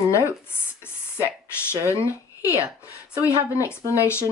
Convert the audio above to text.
Notes section here. So we have an explanation.